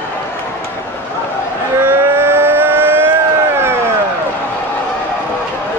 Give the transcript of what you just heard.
Yeah!